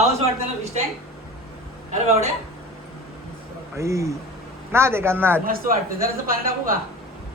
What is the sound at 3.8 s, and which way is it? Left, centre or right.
A man's voice, centre.